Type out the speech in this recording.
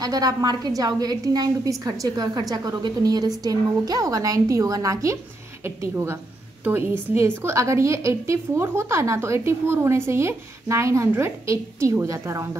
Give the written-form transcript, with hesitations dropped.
अगर आप मार्केट जाओगे 89 रुपीज़ खर्चा करोगे तो नियरेस्ट 10 में वो क्या होगा, 90 होगा, ना कि 80 होगा। तो इसलिए इसको अगर ये 84 होता ना तो 84 होने से ये 980 हो जाता राउंड।